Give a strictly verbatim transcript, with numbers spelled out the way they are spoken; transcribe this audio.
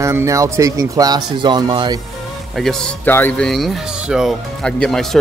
I'm now taking classes on my, I guess, diving, so I can get my